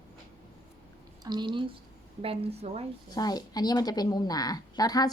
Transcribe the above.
อันนี้นี่แบนสวย ใช่ อันนี้มันจะเป็นมุมหนา แล้วถ้า